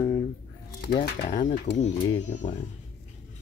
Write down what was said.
Giá cả nó cũng vậy các bạn.